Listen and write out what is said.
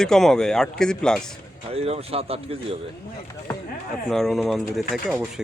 কম হবে, 8 KG plus. এরকম 7-8 KG হবে। আপনার অনুমান যদি থাকে অবশ্যই।